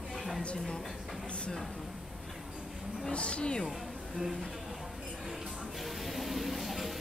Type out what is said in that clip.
感じのスープ。美味しいよ。